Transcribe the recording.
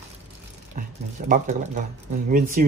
Mình sẽ bóc cho các bạn coi. Nguyên siêu.